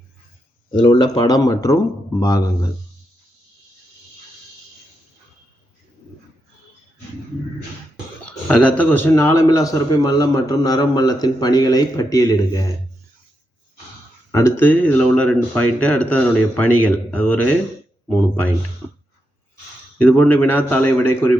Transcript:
இதில் உள்ள படம் மற்றும் பாகங்கள். அடுத்த கொஸ்டின், நாளமில்லா சுரப்பி மல்லம் மற்றும் நரம்பு மல்லத்தின் பணிகளை பட்டியலிடுக. அடுத்து இதில் உள்ள 2 பாயிண்ட்டு, அடுத்து அதனுடைய பணிகள், அது ஒரு 3 பாயிண்ட். இது போன்ற வினாத்தாளை விடை குறிப்பு.